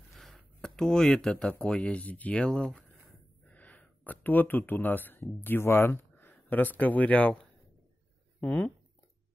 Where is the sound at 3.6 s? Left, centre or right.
Centre.